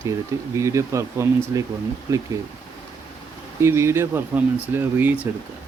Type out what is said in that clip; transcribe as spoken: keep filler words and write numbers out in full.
ചെയ്തിട്ട് വീഡിയോ പെർഫോമൻസിലേക്ക് വന്ന് ക്ലിക്ക് ചെയ്തു. ഈ വീഡിയോ പെർഫോമൻസിൽ റീച്ച് എടുക്കുക.